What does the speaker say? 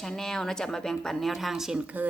Channel นะจะมาแบ่งปันแนวทางเช่นเคย